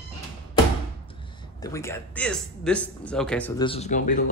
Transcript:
Then we got this. Okay, so this is gonna be the